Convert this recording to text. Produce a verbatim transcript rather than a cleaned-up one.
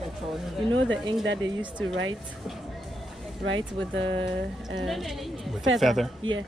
You know the ink that they used to write, write with the uh, With the feather? Yeah.